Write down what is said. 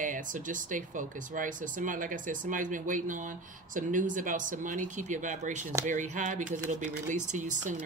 So just stay focused, right? So somebody, like I said, somebody's been waiting on some news about some money. Keep your vibrations very high because it'll be released to you sooner.